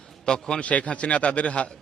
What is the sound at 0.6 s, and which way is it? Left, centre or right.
A man's voice, left.